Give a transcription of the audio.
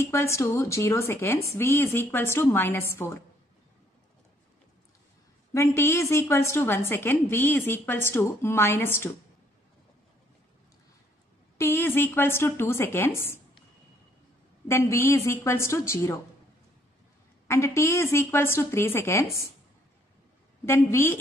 Equals to 0 seconds, V is equals to minus 4. When t is equals to 1 second, V is equals to minus 2. T is equals to 2 seconds, then V is equals to 0. And t is equals to 3 seconds, then V